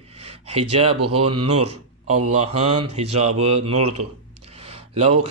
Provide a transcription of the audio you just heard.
Hicabuhu nur. Allahın hicabı nurdur. Ləv.